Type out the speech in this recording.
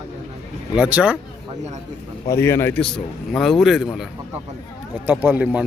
1,15,000 అయితే ఇస్తావు. మన ఊరేది మళ్ళీ? కొత్తపల్లి.